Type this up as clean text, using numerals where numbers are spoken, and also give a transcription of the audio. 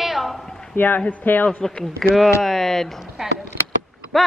Yeah, his tail's looking good. Kind of.